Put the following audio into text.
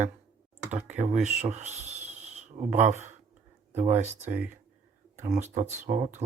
Так, я вийшов, убрав девайс цей термостат.